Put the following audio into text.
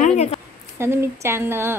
さなみちゃんの。